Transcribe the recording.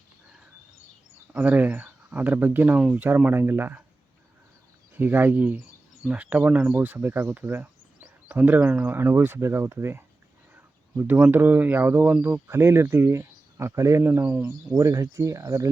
ಆದರೆ ಅದರ ಬಗ್ಗೆ ನಾವು ವಿಚಾರ ಮಾಡೋಂಗಿಲ್ಲ. ಹೀಗಾಗಿ ನಷ್ಟವನ್ನು ಅನುಭವಿಸಬೇಕಾಗುತ್ತದೆ, ತೊಂದರೆಗಳನ್ನು ಅನುಭವಿಸಬೇಕಾಗುತ್ತದೆ. ಬುದ್ಧಿವಂತರು ಯಾವುದೋ ಒಂದು ಕಲೆಯಲ್ಲಿರ್ತೀವಿ, ಆ ಕಲೆಯನ್ನು ನಾವು ಊರಿಗೆ ಹಚ್ಚಿ ಅದರಲ್ಲಿ.